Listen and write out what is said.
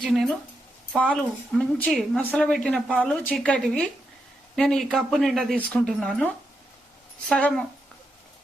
నేను పాలు మంచి మసలబెట్టిన పాలు చిక్కటివి నేను ఈ కప్పు నిండా తీసుకుంటున్నాను. సగము.